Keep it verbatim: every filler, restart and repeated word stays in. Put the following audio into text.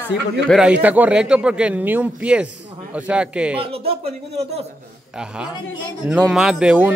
Pero ahí está correcto porque ni un pie. O sea que... Los dos, pues ninguno de los dos. Ajá. No más de uno.